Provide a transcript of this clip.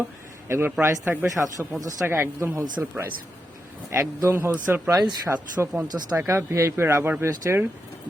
এগুলোর প্রাইস থাকবে 750 টাকা, একদম হোলসেল প্রাইস, একদম হোলসেল প্রাইস 750 টাকা। ভিআইপি রাবার পেস্টের।